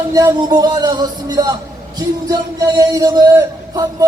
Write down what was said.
김정량 후보가 나섰습니다. 김정량의 이름을 한번.